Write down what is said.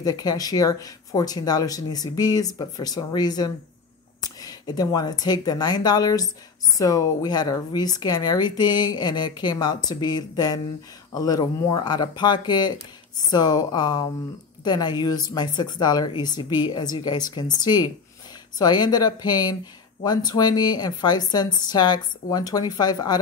The cashier $14 in ECBs, but for some reason it didn't want to take the $9. So we had to rescan everything, and it came out to be then a little more out of pocket. So then I used my $6 ECB, as you guys can see. So I ended up paying $120 and 5 cents tax, $125 out.